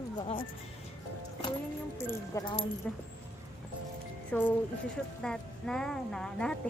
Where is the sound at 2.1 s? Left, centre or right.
Centre.